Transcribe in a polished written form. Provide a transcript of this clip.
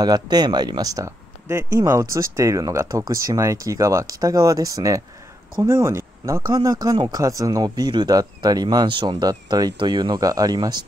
上がってまいりました。で、今映しているのが徳島駅側、北側ですね。このようになかなかの数のビルだったりマンションだったりというのがありまし